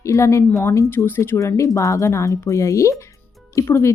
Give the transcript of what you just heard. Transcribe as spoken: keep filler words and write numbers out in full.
ఇలా నేను మార్నింగ్ చూస్తే చూడండి, బాగా నానిపోయాయి. ఇప్పుడు.